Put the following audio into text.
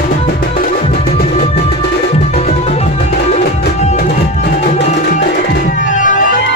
(no speech)